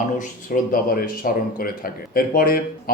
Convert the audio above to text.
মানুষ শ্রদ্ধাভরে স্মরণ করে থাকে। এরপরে।